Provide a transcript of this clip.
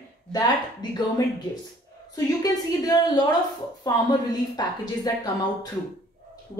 that the government gives. So you can see there are a lot of farmer relief packages that come out through.